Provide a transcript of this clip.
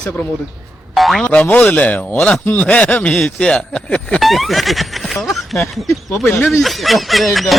പ്രമോദ്. പ്രമോദല്ലേ? ഓനന്നേ മീശ. വലിയ മീശ.